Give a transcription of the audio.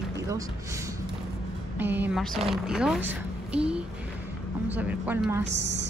22, marzo 22. Y vamos a ver cuál más.